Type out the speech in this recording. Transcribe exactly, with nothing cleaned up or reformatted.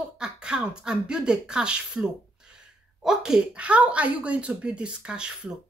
Account and build a cash flow. Okay, how are you going to build this cash flow?